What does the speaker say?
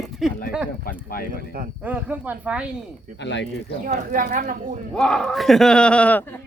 อะไรเครื่องปั่นไฟวะเนี่ย เออ เครื่องปั่นไฟนี่ อะไรคือเครื่อง มีฮอดเครื่องทำน้ำอุ่น ว้าว